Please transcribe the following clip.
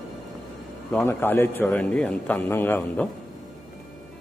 లోన కాలేజ్ చూడండి ఎంత అందంగా ఉందో.